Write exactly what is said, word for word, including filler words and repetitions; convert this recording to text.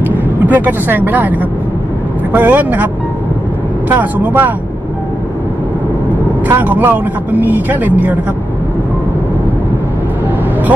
เพื่อนๆก็จะแซงไปได้นะครับ แต่เผอิญนะครับ ถ้าสมมติว่า ทางของเรานะครับ มันมีแค่เลนเดียวนะครับ